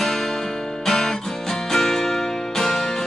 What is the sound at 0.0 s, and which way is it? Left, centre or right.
Music, centre.